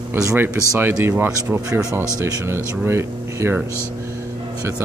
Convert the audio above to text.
Was right beside the Roxborough Pierrefonds station, and it's right here. It's Fifth